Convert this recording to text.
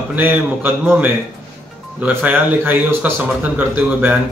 अपने मुकदमों में जो FIR लिखाई है उसका समर्थन करते हुए बयान।